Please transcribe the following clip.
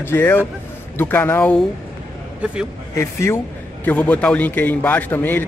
Adiel, do canal Refil. Refil, que eu vou botar o link aí embaixo também. Ele